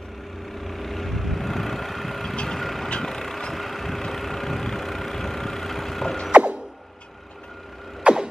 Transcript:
(no speech)